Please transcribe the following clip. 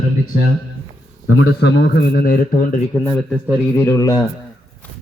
ആരംഭിച്ച നമ്മുടെ സമൂഹം ഇന്ന് നേരിട്ടുകൊണ്ടിരിക്കുന്ന വ്യത്യസ്ത രീതിയിലുള്ള.